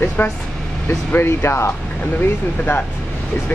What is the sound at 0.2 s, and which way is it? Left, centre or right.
Speech, left.